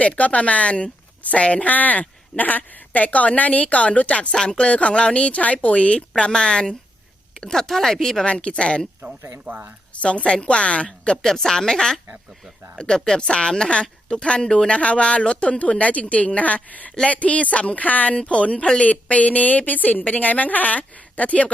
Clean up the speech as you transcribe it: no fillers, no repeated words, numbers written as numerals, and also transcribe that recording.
เสร็จก็ประมาณ150,000นะคะ แต่ก่อนหน้านี้ก่อนรู้จักสามเกลอของเรานี่ใช้ปุ๋ยประมาณ เท่าไหร่พี่ประมาณกี่แสน 200,000 กว่า 200,000 กว่า เกือบเกือบสามไหมคะ ครับเกือบเกือบสาม เกือบเกือบสามนะคะ ทุกท่านดูนะคะว่าลดต้นทุนได้จริง ๆนะคะ และที่สำคัญผลผลิตปีนี้พี่สินเป็นยังไงบ้างคะถ้าเทียบ